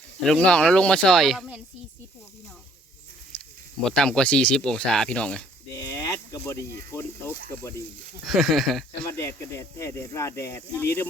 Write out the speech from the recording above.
ลูกน้องแล้วลงมาซอย ว่าแม่น 40 หัวพี่น้อง บ่ต่ำกว่า 40 องศาพี่น้องเอ้ย แดดก็บ่ดี ฝนตกก็บ่ดี แต่ว่าแดดก็แดดแท้ แดดว่าแดดอีหลีเด้อ